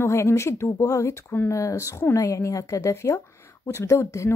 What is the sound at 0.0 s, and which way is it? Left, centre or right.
Speech, left.